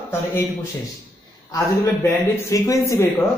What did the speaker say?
তাহলে এইটুকু শেষ। আর যদি বলে ব্যান্ডউইথ ফ্রিকোয়েন্সি বের করো,